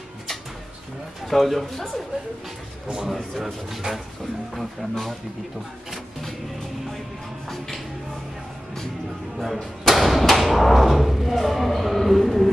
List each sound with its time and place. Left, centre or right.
1.2 s speech: centre
3.0 s speech: centre
7.4 s music: centre
9.4 s door: centre